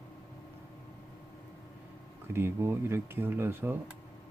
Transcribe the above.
그리고 이렇게 흘러서.